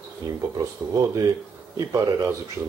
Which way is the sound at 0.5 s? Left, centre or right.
Right.